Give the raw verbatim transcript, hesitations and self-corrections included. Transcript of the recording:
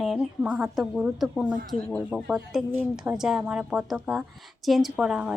মাহাত্ম্য গুরুত্বপূর্ণ কি বলবো, প্রত্যেক দিন ধ্বজা মানে পতাকা চেঞ্জ করা হয়।